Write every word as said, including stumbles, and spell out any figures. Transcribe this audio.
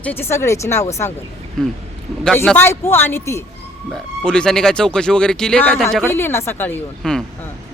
त्याची सगळ्याची नावं सांगल. हं. घटना त्याची बायको आणि ती. बरं. पोलिसांनी काय चौकशी वगैरे केली आहे काय हा, हा, त्यांच्याकडे? केली ना सकाळी येऊन. हं. हा.